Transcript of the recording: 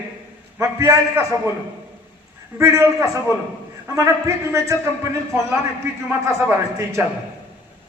मग PIL कसं बोलू, BDO कसं बोलू, म्हणा पीक विम्याच्या कंपनीला फोन लावून पीक विमा कसा भरायचा ते विचारलं.